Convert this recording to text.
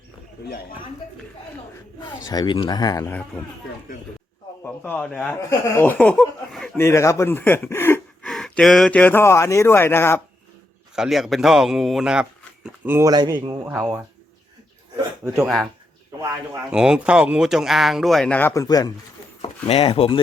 ตัวใหญ่ ใช้วินนะฮะนะครับผม ของท่อเนี่ยโอ้โหนี่นะครับเพื่อนๆเจอท่ออันนี้ด้วยนะครับ เขาเรียกเป็นท่องูนะครับ งูอะไรพี่งูเห่าอะหรือจงอาง จงอางจงอาง โอ้ท่องูจงอางด้วยนะครับ เพื่อนๆแม่ผม